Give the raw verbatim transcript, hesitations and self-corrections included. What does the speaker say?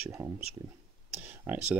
Your home screen. All right, so.